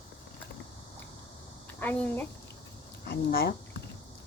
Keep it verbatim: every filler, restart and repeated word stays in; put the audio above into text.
아닌데? 아닌가요?